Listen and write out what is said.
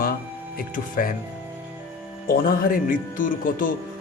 একটু ফ্যান, অনাহারে মৃত্যুর কত।